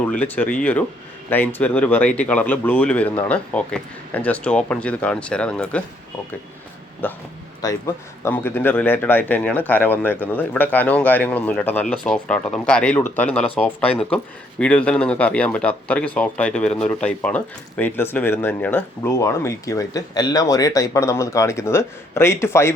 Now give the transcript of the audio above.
ഉള്ളിൽ ചെറിയൊരു ലൈൻസ് വരുന്ന ഒരു വെറൈറ്റി കളറിൽ ബ്ലൂവിൽ വരുന്നതാണ്. ഓക്കെ, ഞാൻ ജസ്റ്റ് ഓപ്പൺ ചെയ്ത് കാണിച്ചു തരാം നിങ്ങൾക്ക്. ഓക്കെ, ഇതാ ടൈപ്പ് നമുക്കിതിന്റെ റിലേറ്റഡ് ആയിട്ട് തന്നെയാണ് കര വന്നേക്കുന്നത്. ഇവിടെ കനവും കാര്യങ്ങളൊന്നുമില്ല കേട്ടോ, നല്ല സോഫ്റ്റ് ആട്ടോ. നമുക്ക് അരയിൽ കൊടുത്താലും നല്ല സോഫ്റ്റായി നിൽക്കും. വീഡിയോയിൽ തന്നെ നിങ്ങൾക്ക് അറിയാൻ പറ്റും, അത്രയ്ക്ക് സോഫ്റ്റായിട്ട് വരുന്ന ഒരു ടൈപ്പാണ്. വെയ്റ്റ്ലെസ്സിൽ വരുന്നത് തന്നെയാണ്. ബ്ലൂ ആണ്, മിൽക്കി വൈറ്റ്, എല്ലാം ഒരേ ടൈപ്പാണ് നമ്മൾ കാണിക്കുന്നത്. റേറ്റ് 5.